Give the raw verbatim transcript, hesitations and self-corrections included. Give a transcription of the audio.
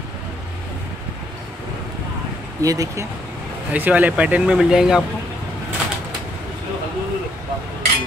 ये देखिए ऐसे वाले पैटर्न में मिल जाएंगे आपको।